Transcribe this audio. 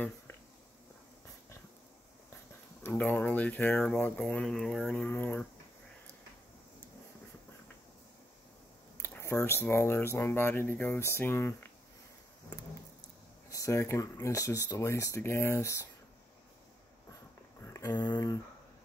Don't really care about going anywhere anymore. First of all, there's nobody to go see. Second, it's just a waste of gas. And